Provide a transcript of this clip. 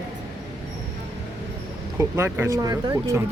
Kotlar kaç para? Kot Bunlar da geri.